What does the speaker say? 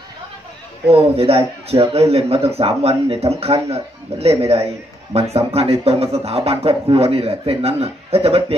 โอ้เสียดายเชือกเลยเล่นมาตั้ง3 วันเนี่ยสำคัญนะมันเล่นไม่ได้อีก มันสำคัญในตรงกับสถาบันครอบครัวนี่แหละเส้นนั้นน่ะ เฮ้ยแต่มันเปลี่ยน